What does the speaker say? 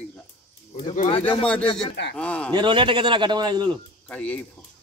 నేను రెండేట కదా నాకు కట్టమని 5 రోజులు.